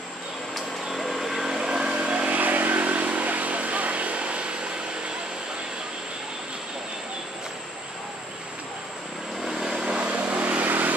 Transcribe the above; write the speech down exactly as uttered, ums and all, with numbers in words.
(no speech)